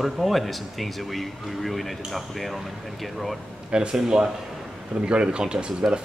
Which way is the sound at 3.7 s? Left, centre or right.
Right.